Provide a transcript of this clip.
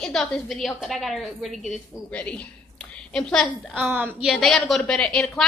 End off this video because I gotta really get this food ready. And plus, yeah, they gotta go to bed at 8 o'clock.